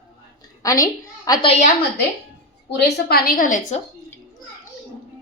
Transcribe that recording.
आणि आता यामध्ये पुरेसं पाणी घालायचं.